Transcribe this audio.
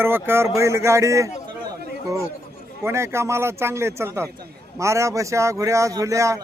Walker, बैलगाडी, हो, कोण्या कामाला चांगले चालतात. माऱ्या, बशा, घुऱ्या, झुल्या.